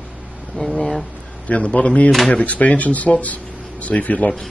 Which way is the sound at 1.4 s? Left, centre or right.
Left.